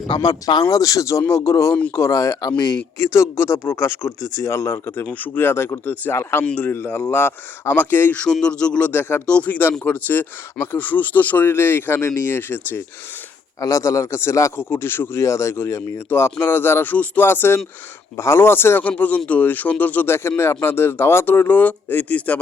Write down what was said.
আমার বাংলাদেশে জন্মগ্রহণ করায় আমি কৃতজ্ঞতা প্রকাশ করতেছি আল্লাহর কাছে এবং শুকরিয়া আদায় করতেছি। আলহামদুলিল্লাহ, আল্লাহ আমাকে এই সৌন্দর্যগুলো দেখার তৌফিক দান করছে, আমাকে সুস্থ শরীরে এখানে নিয়ে এসেছে। আল্লাহ তাআলার কাছে লাখো কোটি শুকরিয়া আদায় করি আমি। তো আপনারা যারা সুস্থ আছেন, ভালো আছেন, এখন পর্যন্ত এই সৌন্দর্য দেখেন নাই, আপনাদের দাওয়াত রইল এই তিস্তা।